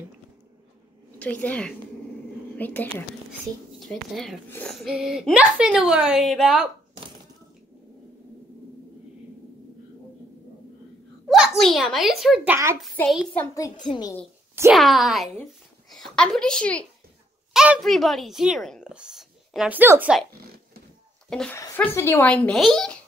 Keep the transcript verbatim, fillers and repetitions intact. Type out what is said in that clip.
It's right there. Right there. See? It's right there. Nothing to worry about. What, Liam? I just heard Dad say something to me. Guys, I'm pretty sure everybody's hearing this. And I'm still excited. In the first video I made,